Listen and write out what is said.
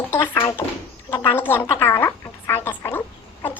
లైట్గా సాల్ట్, అంటే దానికి ఎంత కావాలో అంత సాల్ట్ వేసుకొని కొంచెం.